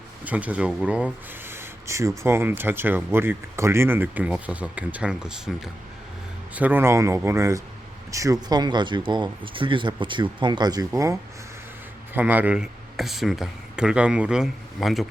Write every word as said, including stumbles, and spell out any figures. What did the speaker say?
전체적으로 치유 펌 자체가 머리 걸리는 느낌 없어서 괜찮은 것 같습니다. 새로 나온 오번의 치유 펌 가지고, 줄기세포 치유 펌 가지고 파마를 했습니다. 결과물은 만족.